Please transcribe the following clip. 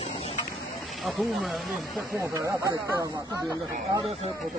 Jag tog mig inte på för jag tryckte en massa bilder. Ja, det är så.